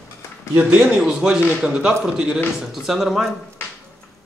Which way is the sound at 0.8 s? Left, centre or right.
Centre.